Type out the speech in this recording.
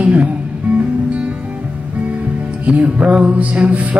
And it rose and